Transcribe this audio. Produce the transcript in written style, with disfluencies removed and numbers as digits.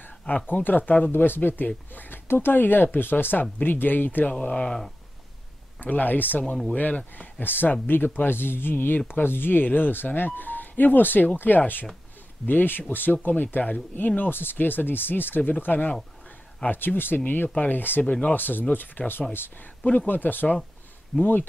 A contratada do SBT. Então tá aí, né, pessoal, essa briga aí entre a Larissa Manoela, essa briga por causa de dinheiro, por causa de herança, né? E você, o que acha? Deixe o seu comentário e não se esqueça de se inscrever no canal. Ative o sininho para receber nossas notificações. Por enquanto é só. Muito